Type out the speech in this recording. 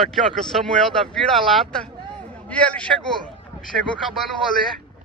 Aqui, ó, com o Samuel da Vira-Lata. E ele chegou. Chegou acabando o rolê.